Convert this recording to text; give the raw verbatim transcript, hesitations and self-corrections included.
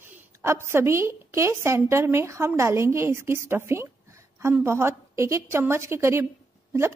अब सभी के सेंटर में हम डालेंगे इसकी स्टफिंग। हम बहुत एक एक चम्मच के करीब, मतलब।